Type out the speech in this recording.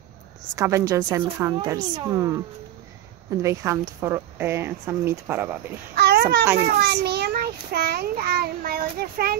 Scavengers and hunters. And they hunt for some meat probably. I Some animals. remember when me and my friend and my other friend.